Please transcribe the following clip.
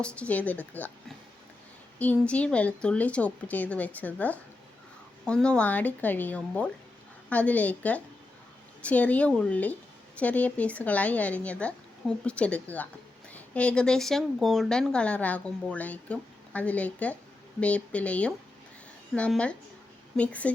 Roast ചെയ്തെടുക്കുക. ഇഞ്ചി വെളുത്തുള്ളി ചോപ്പ് ചെയ്ത് വെച്ചത് ഒന്ന് വാടിക്കഴിയുമ്പോൾ അതിലേക്ക് ചെറിയ ഉള്ളി ചെറിയ പീസുകളായി അരിഞ്ഞത് മൂപ്പിച്ചെടുക്കുക. ഏകദേശം ഗോൾഡൻ കളറാകുമ്പോഴേക്കും അതിലേക്ക് വേപ്പിലയും നമ്മൾ മിക്സ്.